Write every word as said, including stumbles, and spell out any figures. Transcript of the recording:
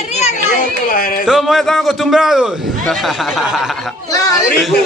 Todos están acostumbrados.